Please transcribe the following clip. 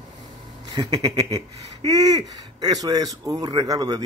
Y eso es un regalo de Dios.